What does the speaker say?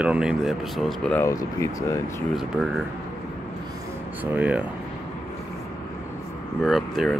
I don't name the episodes, but I was a pizza and she was a burger. So yeah, we're up there.